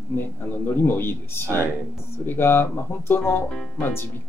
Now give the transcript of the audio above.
ね、ノリもいいですし、それが、まあ、本当の、まあ、耳鼻